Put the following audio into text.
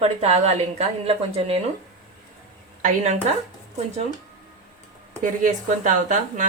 పడి తాగాలి. ఇంకా ఇందులో కొంచెం నేను అయినాక కొంచెం పెరిగేసుకొని తాగుతా.